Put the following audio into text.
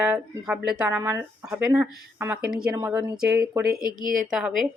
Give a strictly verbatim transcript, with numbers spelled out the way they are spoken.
ভাবলে তো আর আমার হবে না, আমাকে নিজের মতো নিজে করে এগিয়ে যেতে হবে।